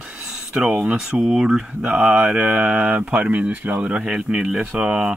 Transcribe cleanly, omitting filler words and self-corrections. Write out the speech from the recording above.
Strålende sol, det er par minusgrader og helt nydelig, så.